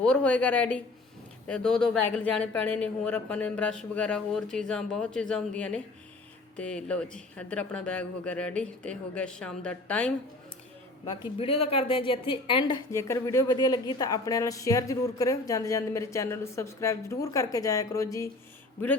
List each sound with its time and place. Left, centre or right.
0.0 s speech: centre
11.3 s speech: left